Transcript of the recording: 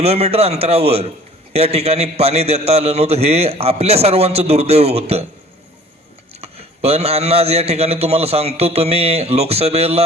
Kilometre अंतरावर या ठिकाणी पाणी देता आलं नव्हतं, हे आपल्या सर्वांचं दुर्दैव होतं. पण अण्णा, आज या ठिकाणी तुम्हाला सांगतो, तुम्ही लोकसभेला.